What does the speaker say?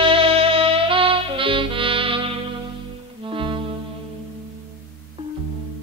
(no speech)